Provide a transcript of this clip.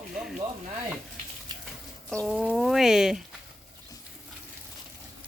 ล้มล้มนาย โอ้ย